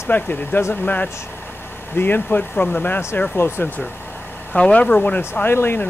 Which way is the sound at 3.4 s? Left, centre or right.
Left.